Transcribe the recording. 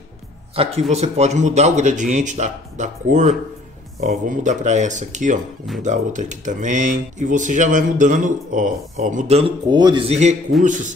Aqui você pode mudar o gradiente da cor. Ó, vou mudar para essa aqui, ó. Vou mudar outra aqui também. E você já vai mudando, ó, mudando cores e recursos.